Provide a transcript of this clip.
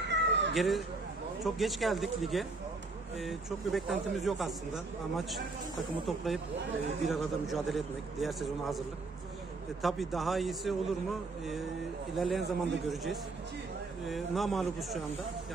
Geri çok geç geldik lige. Çok bir beklentimiz yok aslında. Amaç takımı toplayıp bir arada mücadele etmek, diğer sezona hazırlık. Tabii daha iyisi olur mu? İlerleyen zamanda göreceğiz. Namağlubuz şu anda.